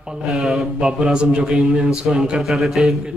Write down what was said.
बाबर आजम जो कि इनिंग्स को एंकर कर रहे थे।